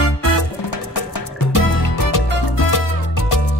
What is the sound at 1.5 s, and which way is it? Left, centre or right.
Music, left.